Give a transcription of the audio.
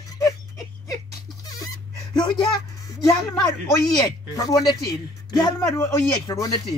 Roja, jal ma oyiech to duonde tin. Jal ma oyiech to duonde tin.